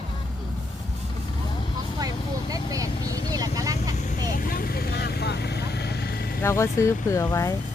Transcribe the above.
ของข่อยปลูกได้8 ปีนี่แหละกำลังแตกนั่งเป็นมากกว่า เราก็ซื้อเผื่อไว้